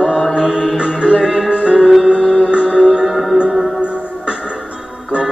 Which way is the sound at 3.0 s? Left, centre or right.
Centre.